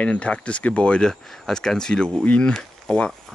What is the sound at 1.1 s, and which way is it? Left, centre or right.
Speech, centre.